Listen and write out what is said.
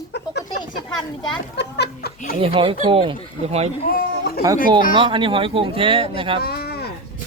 ปกติ10,000จ้ะ อันนี้หอยโคงหรือหอยโคงเนาะอันนี้หอยโคงแท้นะครับ ค่ะ